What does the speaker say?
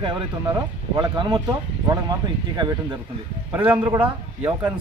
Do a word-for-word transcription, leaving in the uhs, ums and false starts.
ఎవరైతే ఉన్నారో వాళ్ళకి అనుమతితో వాళ్ళకి మాత్రం ఈ టీకా వేయడం జరుగుతుంది. ప్రజలందరూ కూడా ఈ అవకాశం.